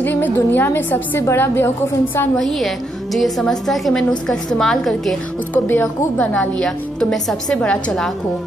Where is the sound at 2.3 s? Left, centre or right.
Centre.